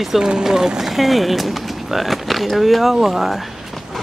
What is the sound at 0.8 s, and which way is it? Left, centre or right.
Speech, centre.